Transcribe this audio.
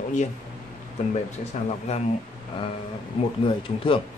Ngẫu nhiên, phần mềm sẽ sàng lọc ra một người trúng thưởng.